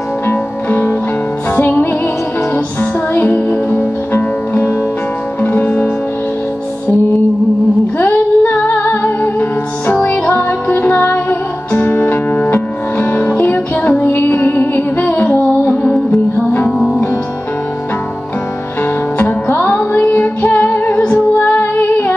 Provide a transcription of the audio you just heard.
Sing me to sleep. Sing good night, sweetheart, good night. You can leave it all behind. Tuck all your cares away.